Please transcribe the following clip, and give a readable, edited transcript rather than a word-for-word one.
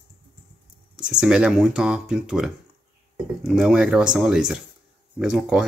Se assemelha muito a uma pintura. Não é gravação a laser. O mesmo ocorre.